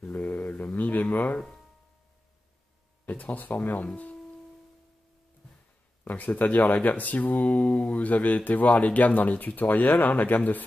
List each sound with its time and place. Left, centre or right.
0.2 s a sound: left
3.1 s speech: left
6.0 s speech: left